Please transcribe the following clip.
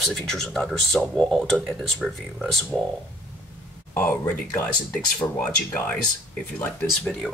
It features another Subwall Alton in this review as well. Alrighty guys, and thanks for watching guys. If you like this video